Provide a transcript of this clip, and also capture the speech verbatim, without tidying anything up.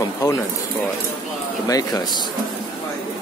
Components for the makers.